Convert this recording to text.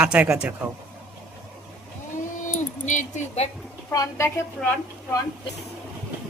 কাঁচা কাঁচা খাও। নে তুই ব্যাক ফ্রন্ট দেখে, ফ্রন্ট ফ্রন্ট।